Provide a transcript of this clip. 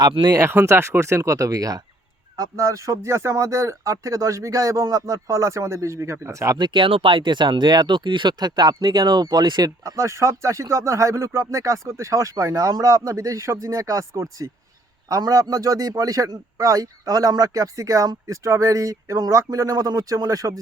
আপনি এখন চাষ করছেন কত বিঘা? আপনার সবজি আছে আমাদের 8 থেকে 10 বিঘা এবং আপনার ফল আছে আমাদের 20 বিঘা প্লাস। আচ্ছা, আপনি কেন পাইতে চান যে এত কৃষক থাকতে আপনি কেন পলিশেড? আপনার সব চাষি তো আপনার high value crop নিয়ে কাজ করতে সাহস পায় না। আমরা আপনার বিদেশি সবজি নিয়ে কাজ করছি। আমরা আপনার যদি পলিশেড পাই তাহলে আমরা ক্যাপসিকাম, স্ট্রবেরি এবং রক মিলনের মতন উচ্চমূল্যের সবজি।